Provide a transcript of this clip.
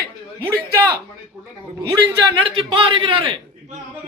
முடிஞ்சா நடத்தி பாருங்கிறாரு.